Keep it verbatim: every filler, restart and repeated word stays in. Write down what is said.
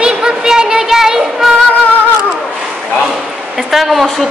¡Mi cumpleaños ya mismo! Está como súper.